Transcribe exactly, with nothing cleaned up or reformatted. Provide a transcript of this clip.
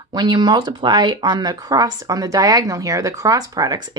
When you multiply on the cross, on the diagonal here, the cross products,